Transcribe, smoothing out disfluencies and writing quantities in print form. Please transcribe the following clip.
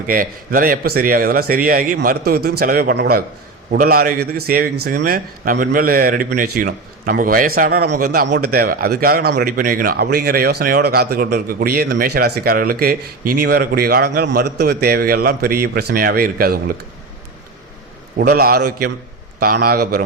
இருக்கே, இதெல்லாம் எப்போ சரியாகும்? இதெல்லாம் சரியாகி மருத்துவத்துக்கும் செலவே பண்ணக்கூடாது. உடல் ஆரோக்கியத்துக்கு சேவிங்ஸுக்குன்னு நம்ம இனிமேல் ரெடி பண்ணி வச்சுக்கணும். நமக்கு வயசானால் நமக்கு வந்து அமௌண்ட்டு தேவை, அதுக்காக நம்ம ரெடி பண்ணி வைக்கணும் அப்படிங்கிற யோசனையோடு காத்து கொண்டு இருக்கக்கூடிய இந்த மேஷராசிக்காரர்களுக்கு இனி வரக்கூடிய காலங்கள் மருத்துவ தேவைகள்லாம் பெரிய பிரச்சனையாகவே இருக்காது. உங்களுக்கு உடல் ஆரோக்கியம் தானாக பெறும்.